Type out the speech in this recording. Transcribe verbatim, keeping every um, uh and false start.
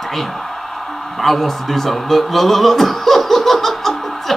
Damn. I wants to do something. Look, look, look, look.